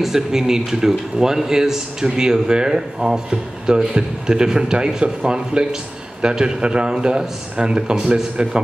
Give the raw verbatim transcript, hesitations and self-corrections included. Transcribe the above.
That we need to do. One is to be aware of the, the, the, the different types of conflicts that are around us and the complex, uh,